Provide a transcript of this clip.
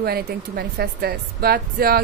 Anything to manifest this. But